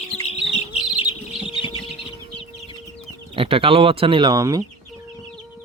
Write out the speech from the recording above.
একটা কালো বাচ্চা নিলাম আমি।